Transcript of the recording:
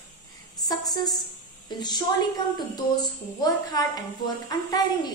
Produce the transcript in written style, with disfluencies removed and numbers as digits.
Success will surely come to those who work hard and work untiringly.